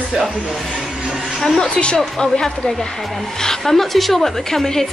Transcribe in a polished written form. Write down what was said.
I'm not too sure. Oh, we have to go get her again. I'm not too sure what we're coming here to.